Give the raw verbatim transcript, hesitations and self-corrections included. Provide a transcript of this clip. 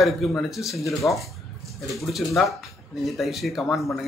இருக்குன்னு நினச்சி செஞ்சுருக்கோம். இது பிடிச்சிருந்தா நீங்கள் தயவுசெய்து கமெண்ட் பண்ணுங்கள்.